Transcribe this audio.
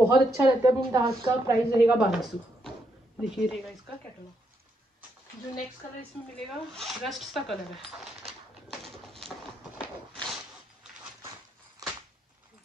बहुत अच्छा रहता है मुमताज़ का। प्राइस रहेगा 1200। देखिए रहेगा इसका कैटलॉग। जो नेक्स्ट कलर इसमें मिलेगा रस्ट सा कलर है।